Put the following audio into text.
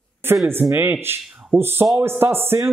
Infelizmente, o Sol está sendo